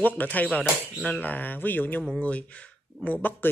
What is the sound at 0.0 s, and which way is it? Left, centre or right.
Speech, left.